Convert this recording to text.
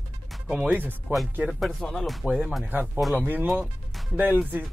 Como dices, cualquier persona lo puede manejar. Por lo mismo del